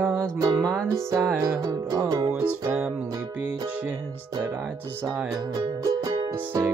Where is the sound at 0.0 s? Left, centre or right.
Right.